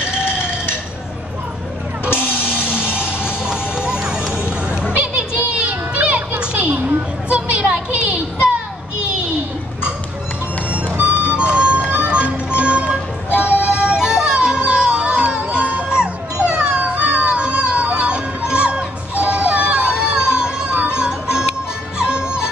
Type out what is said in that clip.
变得真，变得神，准备来去转伊。